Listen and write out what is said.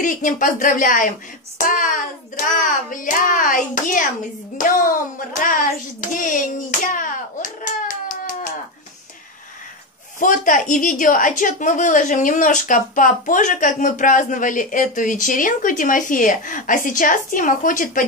Крикнем поздравляем! Поздравляем с днем рождения! Ура! Фото и видео отчет мы выложим немножко попозже, как мы праздновали эту вечеринку Тимофея. А сейчас Тима хочет поделиться.